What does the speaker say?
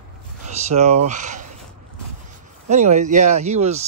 So anyways, yeah, he was